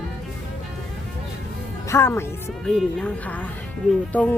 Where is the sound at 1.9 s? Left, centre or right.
Centre.